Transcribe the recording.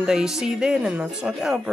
They see that and it's like, oh,